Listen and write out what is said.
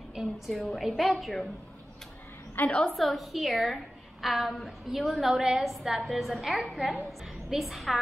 into a bedroom. And also here, you will notice that there's an aircon. This